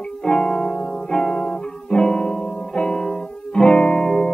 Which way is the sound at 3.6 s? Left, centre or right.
Centre.